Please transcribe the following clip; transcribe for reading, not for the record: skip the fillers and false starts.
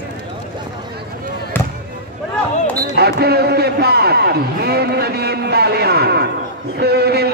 और फिर उसके बाद ये नवीन बालियान 7।